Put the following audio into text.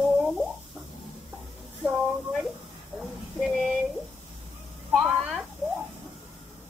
1, 2, 3, 4.